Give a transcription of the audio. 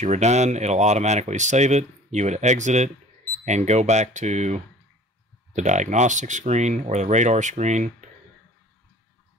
You were done, it'll automatically save it. You would exit it and go back to the diagnostic screen or the radar screen.